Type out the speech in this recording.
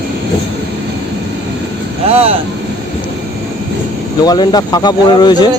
Local ট্রেনটা ফাঁকা পড়ে রয়েছে।